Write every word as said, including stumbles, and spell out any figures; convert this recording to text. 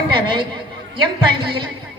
போன்றவை எம் பள்ளியில்.